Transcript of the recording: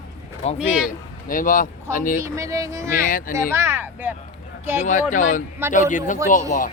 ของฟรีเห็นบ่ ของ อันนี้ ฟรีไม่ได้ง่าย แม่นอันนี้ ๆแต่ว่าแบบแก หรือว่า โยน เจ้า มา เจ้ายืนทั้งโต๊ะบ่